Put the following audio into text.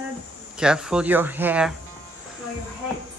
Careful your hair. No, your head.